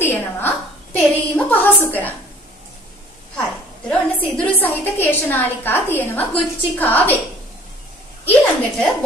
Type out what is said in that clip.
තියෙනවා පෙරීම පහසු කරන්න. හරි. ඒතර ඔන්න සිදුරු සහිත කේශනාලිකා තියෙනවා ගුච්චිකාවේ. ඊළඟට.